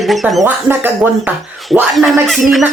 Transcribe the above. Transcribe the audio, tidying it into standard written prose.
Kalibutan, wa na kagwanta, wa na nagsinina.